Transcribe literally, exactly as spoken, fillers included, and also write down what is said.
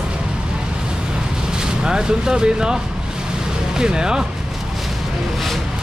来，存倒面哦，紧的哦。